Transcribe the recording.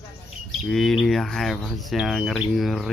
Ini ya hebatnya ngeri-ngeri.